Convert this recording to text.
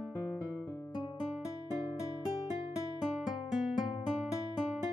(no speech)